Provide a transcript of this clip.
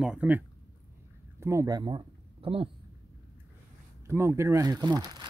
Mark, come here. Come on, Black Mark. Come on. Come on, get around here. Come on.